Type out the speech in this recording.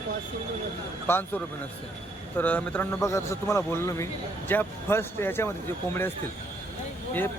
500 रुपये नसते. तर मित्रांनो बघा, जसं तुम्हाला बोललो मी, ज्या फर्स्ट याच्यामध्ये जे कोंबडे असतील हे.